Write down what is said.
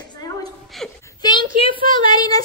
Thank you for letting us.